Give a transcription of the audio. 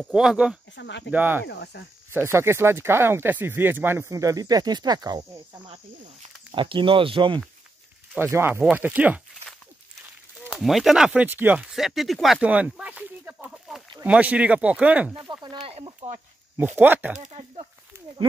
Corga. Essa mata aqui é nossa. Só que esse lado de cá, onde tá esse verde mais no fundo ali, pertence pra cá, ó. É, essa mata aí é nossa. Aqui nós vamos fazer uma volta aqui, ó. Mãe tá na frente aqui, ó. 74 anos. Mexerica pocana. Mexerica pocana? Não é pocana, é murcota. Murcota? É.